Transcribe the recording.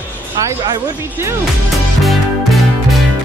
I would be too.